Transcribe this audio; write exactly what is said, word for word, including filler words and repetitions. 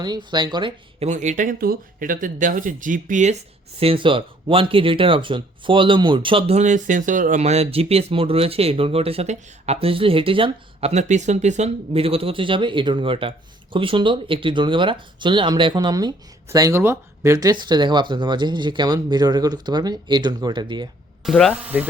Flying করে এবং এটা কিন্তু এটাতে দেওয়া হয়েছে G P S sensor, one K return option, follow mode, সব ধরনের সেন্সর মানে জিপিএস মোড রয়েছে এই ড্রোন ক্যামেরাটার সাথে। আপনি যদি হেঁটে যান, আপনার পেছন পেছন ভিডিও করতে করতে যাবে এই ড্রোন ক্যামেরাটা। খুবই সুন্দর একটি ড্রোন ক্যামেরা। চলুন, আমরা এখন আমি ফ্লাইং করবো, ভিডিও টেস্টটা দেখাবো আপনাদের মাঝে যে কেমন ভিডিও রেকর্ড করতে পারবেন এই ড্রোন ক্যামেরাটা দিয়ে। বন্ধুরা, দেখতে।